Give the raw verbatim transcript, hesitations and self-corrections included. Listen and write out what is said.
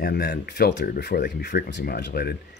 and then filtered before they can be frequency modulated.